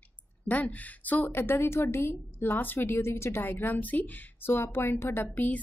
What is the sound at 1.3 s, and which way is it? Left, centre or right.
A woman's voice, left.